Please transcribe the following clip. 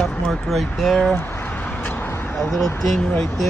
Mark right there, a little ding right there.